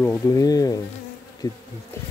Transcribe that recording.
Ordonné, qui est